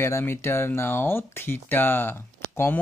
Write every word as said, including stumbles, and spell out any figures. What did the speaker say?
Parameter now theta common.